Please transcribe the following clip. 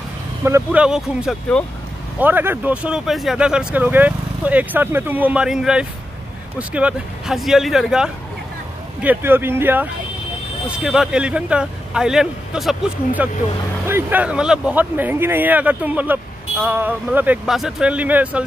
मतलब पूरा वो घूम सकते हो। और अगर 200 रुपये ज़्यादा खर्च करोगे तो एक साथ में तुम वो मरीन ड्राइव, उसके बाद हाजी अली दरगाह, गेटवे ऑफ इंडिया, उसके बाद एलिफेंटा आइलैंड, तो सब कुछ घूम सकते हो। तो इतना मतलब बहुत महंगी नहीं है अगर तुम मतलब एक बजट फ्रेंडली में चल।